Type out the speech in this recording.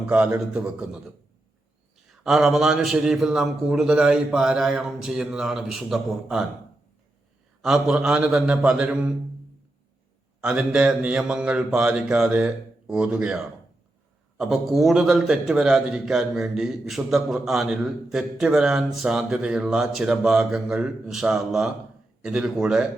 കാലെടുത്ത് വെക്കുന്നത്. ആ റമദാനു ഷരീഫിൽ നാം കൂടുതലായി പാരായണം ചെയ്യുന്നതാണ് വിശുദ്ധ ഖുർആൻ. ആ ഖുർആന് തന്നെ പലരും അതിന്റെ നിയമങ്ങൾ പാലിക്കാതെ ഓതുകയാണ്. അപ്പോൾ കൂടുതൽ തെറ്റ് വരാതിരിക്കാൻ വേണ്ടി വിശുദ്ധ ഖുർആനിൽ തെറ്റ് വരാൻ സാധ്യതയുള്ള ചില ഭാഗങ്ങൾ ഇൻഷാ അല്ലാഹ് ഇതിൽ കൂടെ.